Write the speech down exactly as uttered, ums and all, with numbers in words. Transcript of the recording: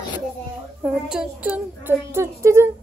Dun, dun, dun, dun, dun, dun.